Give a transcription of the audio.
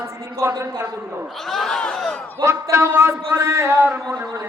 রাজনীতি করবেন কার জন্য? বক্তা ওয়াজ করে আর মনে মনে।